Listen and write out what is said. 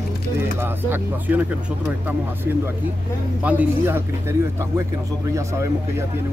De las actuaciones que nosotros estamos haciendo aquí van dirigidas al criterio de esta juez, que nosotros ya sabemos que ella tiene.